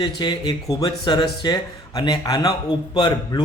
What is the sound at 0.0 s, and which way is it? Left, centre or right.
Speech, left.